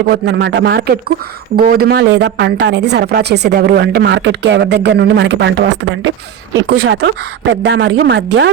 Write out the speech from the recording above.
అయిపోతుంది అనమాట. మార్కెట్కు గోధుమ లేదా పంట అనేది సరఫరా చేసేది ఎవరు అంటే మార్కెట్కి ఎవరి దగ్గర నుండి మనకి పంట వస్తుంది అంటే ఎక్కువ శాతం పెద్ద మరియు మధ్య